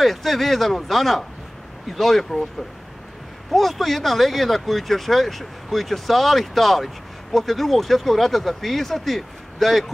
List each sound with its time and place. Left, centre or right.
0.0 s speech: centre
3.5 s speech: centre